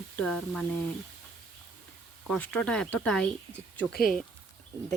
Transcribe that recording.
মানে কষ্টটা এতটাই যে চোখে।